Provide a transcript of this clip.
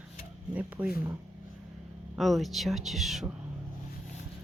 Не пойму. Алича чи що?